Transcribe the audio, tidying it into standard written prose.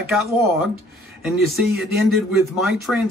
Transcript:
Got logged, and you see it ended with my